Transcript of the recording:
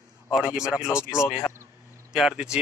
और ये मेरा लोग ब्लॉग है, प्यार दीजिए।